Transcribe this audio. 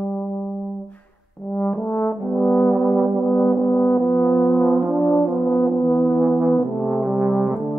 (no speech)